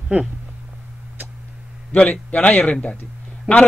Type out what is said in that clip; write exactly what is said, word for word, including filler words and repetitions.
Jwale yona e re, ntate, a re.